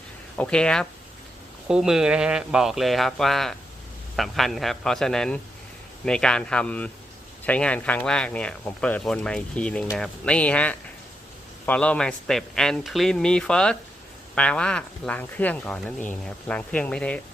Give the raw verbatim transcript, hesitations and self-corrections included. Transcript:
โอเคครับ คู่มือนะฮะ บอกเลยครับว่าสำคัญครับ เพราะฉะนั้นในการทำใช้งานครั้งแรกเนี่ย ผมเปิดวนมาอีกทีหนึ่งนะครับ นี่ฮะ follow my step and clean me first แปลว่าล้างเครื่องก่อนนั่นเองครับ ล้างเครื่องไม่ได้